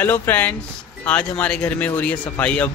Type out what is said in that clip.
Hello friends, आज हमारे घर में हो रही है सफाई। अब।